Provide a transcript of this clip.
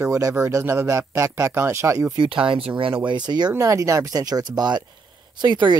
Or whatever, it doesn't have a backpack on it, shot you a few times and ran away, so you're 99% sure it's a bot. So you throw your